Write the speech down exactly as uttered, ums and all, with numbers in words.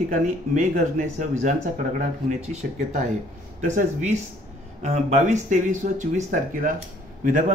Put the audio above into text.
ठिकाणी मेघगर्जनेसह विजांचा कडकडाट होण्याची शक्यता आहे. तसेच वीस बावीस तेवीस व चोवीस तारखेला विदर्भा.